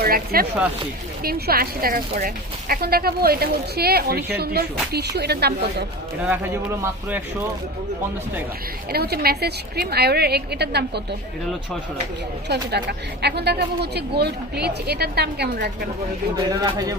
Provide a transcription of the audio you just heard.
রাখছেন? 380। 380 টাকা করে। এখন দেখাবো, এটা হচ্ছে অনেক সুন্দর টিস্যু, এটার দাম কত? এটা রাখা যাবে হলো মাত্র 150 টাকা। এটা হচ্ছে ম্যাসেজ ক্রিম আয়ুরের, এটার দাম কত? এটা হলো 600 টাকা। 600 টাকা। এখন দেখাবো হচ্ছে গোল্ড ব্লিচ, এটার দাম কেমন রাখবেন? এটা রাখা যাবে।